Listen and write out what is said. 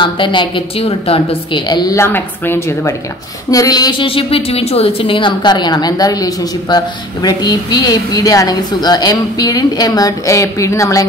Negative return to scale എല്ലാം explain ചെയ്ത് പഠിക്കണം. ഇനി റിലേഷൻഷിപ്പ് ബിറ്റ്വീൻ ചോദിച്ചിട്ടുണ്ടെങ്കിൽ നമുക്കറിയണം എന്താ റിലേഷൻഷിപ്പ്. ഇവിടെ TP APD ആണെങ്കിൽ MPD APD നമ്മൾ.